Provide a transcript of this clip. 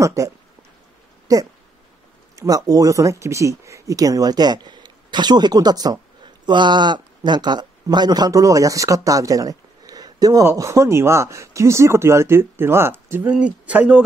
だって。で、まあ、おおよそね、厳しい意見を言われて、多少凹んだって言ったの。うわー、なんか、前の担当の方が優しかった、みたいなね。でも、本人は、厳しいこと言われてるっていうのは、自分に才能が